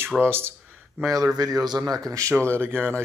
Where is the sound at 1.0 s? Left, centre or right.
Right.